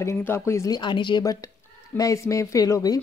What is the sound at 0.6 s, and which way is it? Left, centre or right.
Speech, left.